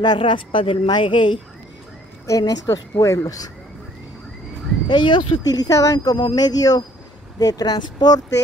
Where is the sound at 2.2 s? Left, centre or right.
Left.